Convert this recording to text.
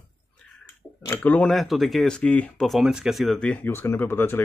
Colon है, तो देखिए इसकी परफॉर्मेंस कैसी रहती है, यूज़ करने पे पता चलेगा।